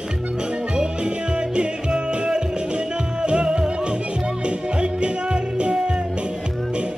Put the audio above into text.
No voy a llevarme nada, hay que darle.